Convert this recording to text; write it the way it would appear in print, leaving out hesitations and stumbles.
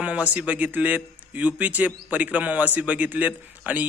वासी बघितलेत, UPचे परिक्रमावासी बघितलेत आणि.